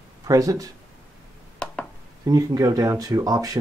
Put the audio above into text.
Present. Then you can go down to Option.